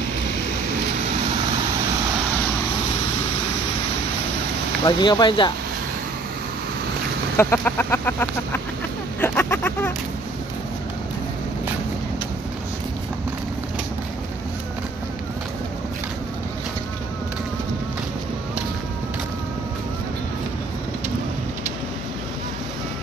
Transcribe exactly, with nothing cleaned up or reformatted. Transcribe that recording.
Lagi ngapain, Cak?